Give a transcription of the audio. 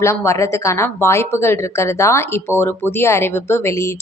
வர்றதுக்கான வாய்ப்புகள் இருக்கிறதா இப்போ ஒரு புதிய அறிவிப்பு வெளியிட்டு.